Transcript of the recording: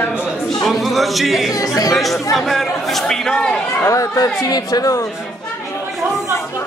On to točí, než tu kameru, ty špíno. Ale to je přímý přenos.